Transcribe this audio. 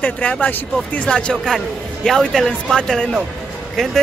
Treaba și poftiți la Ciocani. Ia uite-l în spatele meu. Când